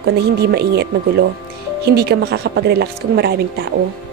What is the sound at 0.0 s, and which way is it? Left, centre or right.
Speech, right.